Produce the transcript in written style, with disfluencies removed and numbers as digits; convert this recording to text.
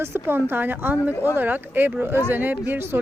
Spontane anlık olarak Ebru Özen'e bir soru.